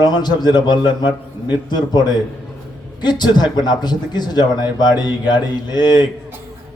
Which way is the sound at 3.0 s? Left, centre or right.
Left.